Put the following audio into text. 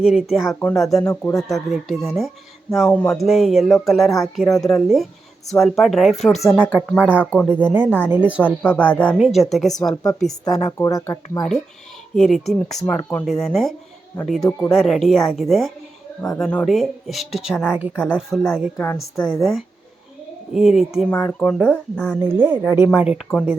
ಈ ರೀತಿ ಹಾಕ್ಕೊಂಡು ಅದನ್ನು ಕೂಡ ತೆಗೆದಿಟ್ಟಿದ್ದೇನೆ. ನಾವು ಮೊದಲೇ ಯೆಲ್ಲೋ ಕಲರ್ ಹಾಕಿರೋದ್ರಲ್ಲಿ ಸ್ವಲ್ಪ ಡ್ರೈ ಫ್ರೂಟ್ಸನ್ನು ಕಟ್ ಮಾಡಿ ಹಾಕ್ಕೊಂಡಿದ್ದೇನೆ. ನಾನಿಲ್ಲಿ ಸ್ವಲ್ಪ ಬಾದಾಮಿ ಜೊತೆಗೆ ಸ್ವಲ್ಪ ಪಿಸ್ತಾನ ಕೂಡ ಕಟ್ ಮಾಡಿ ಈ ರೀತಿ ಮಿಕ್ಸ್ ಮಾಡ್ಕೊಂಡಿದ್ದೇನೆ. ನೋಡಿ, ಇದು ಕೂಡ ರೆಡಿ ಆಗಿದೆ. ಇವಾಗ ನೋಡಿ ಎಷ್ಟು ಚೆನ್ನಾಗಿ ಕಲರ್ಫುಲ್ಲಾಗಿ ಕಾಣಿಸ್ತಾ ಇದೆ. ಈ ರೀತಿ ಮಾಡಿಕೊಂಡು ನಾನಿಲ್ಲಿ ರೆಡಿ ಮಾಡಿ ಇಟ್ಕೊಂಡಿದ್ದೆ.